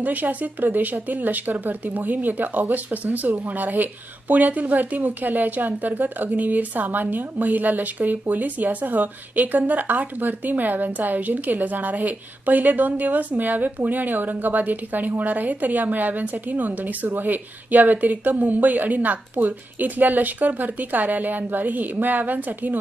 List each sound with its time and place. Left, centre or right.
0.0 s speech: right